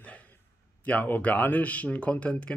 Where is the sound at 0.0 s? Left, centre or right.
Centre.